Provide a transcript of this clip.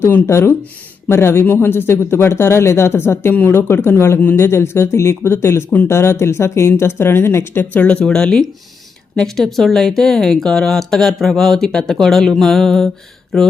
ఉంటారు. మరి రవిమోహన్ చూస్తే గుర్తుపడతారా లేదా? అతను సత్యం మూడో కొడుకు అని వాళ్ళకి ముందే తెలుసు కదా, తెలియకపోతే తెలుసుకుంటారా, తెలిసాక ఏం చేస్తారా అనేది నెక్స్ట్ ఎపిసోడ్లో చూడాలి. నెక్స్ట్ ఎపిసోడ్లో అయితే ఇంకా అత్తగారు ప్రభావతి పెద్ద కోడలు.